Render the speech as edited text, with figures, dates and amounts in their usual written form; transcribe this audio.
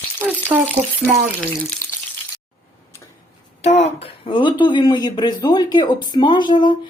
Ось так обсмажую. Так, готові мої бризольки, обсмажила.